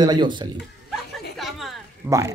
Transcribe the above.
De la Jocelyn. Vaya.